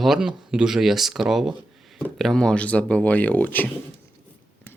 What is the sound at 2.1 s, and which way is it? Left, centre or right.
Speech, centre.